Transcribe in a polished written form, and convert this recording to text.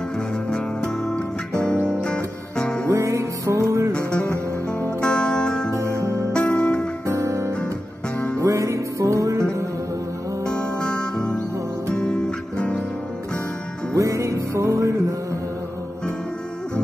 Waiting for love. Waiting for love. Waiting for love.